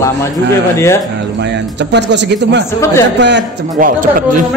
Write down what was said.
Lama juga ya Pak dia. Nah, lumayan. Cepat kok segitu mah. Cepat ya? Cepat. Wow, cepat.